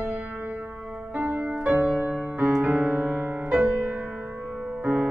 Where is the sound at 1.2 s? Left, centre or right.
Right.